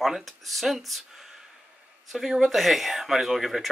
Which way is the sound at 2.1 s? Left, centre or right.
Centre.